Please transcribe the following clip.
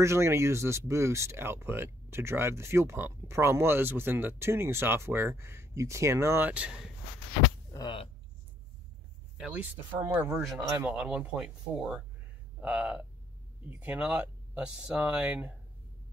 Originally going to use this boost output to drive the fuel pump. The problem was, within the tuning software, you cannot, at least the firmware version I'm on, 1.4, you cannot assign